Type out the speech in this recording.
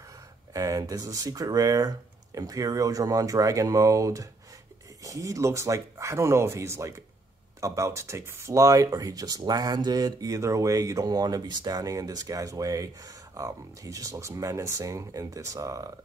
And this is a secret rare, Imperialdramon Dragon Mode. He looks like, I don't know if he's like about to take flight or he just landed. Either way, you don't want to be standing in this guy's way. He just looks menacing in this.